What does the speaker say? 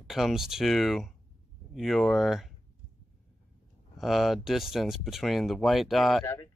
Comes to your distance between the white dot.